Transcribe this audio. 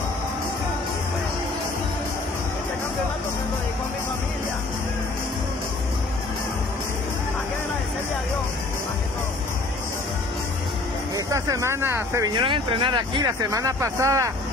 Y pues, este campeonato se lo dedico a mi familia. Más que agradecerle a Dios, más que todo. Esta semana se vinieron a entrenar aquí, la semana pasada.